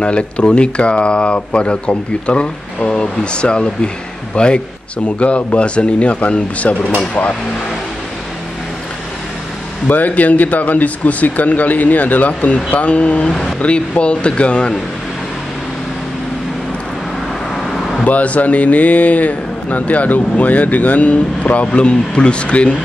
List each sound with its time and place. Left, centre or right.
0.0 s speech: left
9.8 s speech: left
18.0 s speech: left